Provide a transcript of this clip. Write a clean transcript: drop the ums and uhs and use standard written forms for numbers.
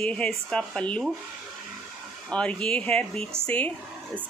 ये है इसका पल्लू और ये है बीच से।